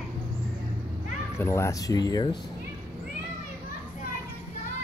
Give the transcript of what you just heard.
In the last few years.